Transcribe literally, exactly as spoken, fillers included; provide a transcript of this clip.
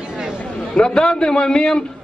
На данный момент.